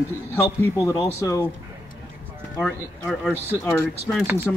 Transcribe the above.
Help people that also are experiencing some.